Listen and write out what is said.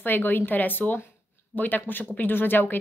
Swojego interesu, bo i tak muszę kupić dużo działkę.